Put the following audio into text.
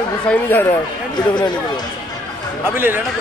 घुसा ही नहीं जा रहा है वीडियो बनाने के लिए। अभी ले लेना।